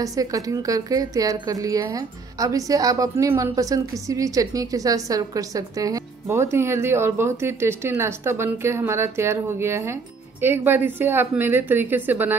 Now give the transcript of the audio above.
से कटिंग करके तैयार कर लिया है। अब इसे आप अपनी मनपसंद किसी भी चटनी के साथ सर्व कर सकते हैं। बहुत ही हेल्दी और बहुत ही टेस्टी नाश्ता बनके हमारा तैयार हो गया है। एक बार इसे आप मेरे तरीके से बना।